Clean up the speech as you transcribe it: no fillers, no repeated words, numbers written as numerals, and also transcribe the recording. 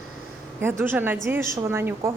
Я дуже надіюсь, що вона ні в кого.